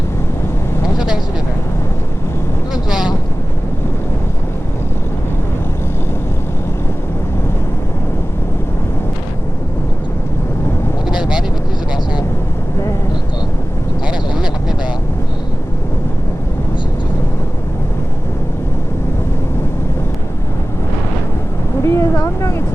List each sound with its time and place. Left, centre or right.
0.9 s vehicle: centre
11.1 s vehicle: centre
14.1 s vehicle: centre
21.8 s a sound: left